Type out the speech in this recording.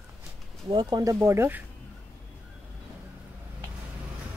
Work on the border.